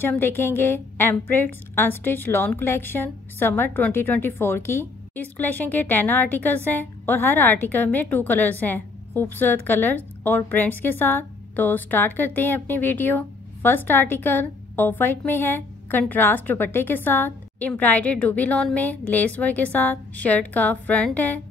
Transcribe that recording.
हम देखेंगे एम्प्रेट्स unstitch lawn collection summer 2024 की। इस कलेक्शन के 10 आर्टिकल्स हैं और हर आर्टिकल में 2 कलर्स हैं, खूबसूरत कलर्स और प्रिंट्स के साथ। तो स्टार्ट करते हैं अपनी video. First article off white में है, कंट्रास्ट दुपट्टे के साथ, एम्ब्रॉयडर्ड डूबी लॉन में लेस वर्क के साथ। शर्ट का फ्रंट है।